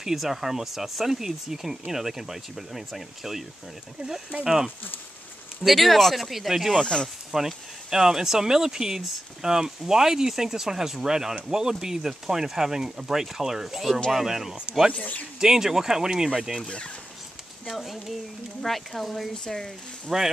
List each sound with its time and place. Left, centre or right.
0.0 s speech: centre
4.5 s speech: centre
5.6 s speech: centre
6.7 s speech: left
7.3 s speech: centre
15.0 s speech: left
15.4 s speech: centre
16.6 s speech: left
17.7 s speech: centre
20.1 s speech: centre